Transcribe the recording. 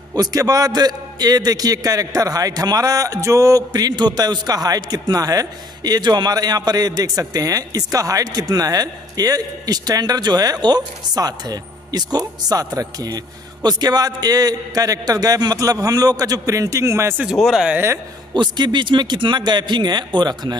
उसके बाद ये देखिए कैरेक्टर हाइट, हमारा जो प्रिंट होता है उसका हाइट कितना है, ये जो हमारा यहाँ पर ये देख सकते हैं इसका हाइट कितना है, ये स्टैंडर्ड जो है वो 7 है, इसको 7 रखे हैं। उसके बाद ये कैरेक्टर गैप, मतलब हम लोग का जो प्रिंटिंग मैसेज हो रहा है उसके बीच में कितना गैपिंग है वो रखना है।